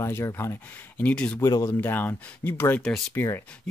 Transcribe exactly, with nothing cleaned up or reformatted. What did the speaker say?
Your opponent, and you just whittle them down. You break their spirit. You